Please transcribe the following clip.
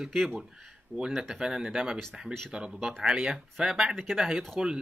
cable، وقلنا اتفقنا ان ده ما بيستحملش ترددات عالية. فبعد كده هيدخل.